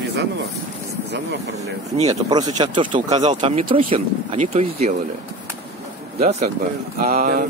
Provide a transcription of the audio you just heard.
Заново оформляют? Нет, просто сейчас то, что указал там Митрохин, они то и сделали. Да, как бы. А...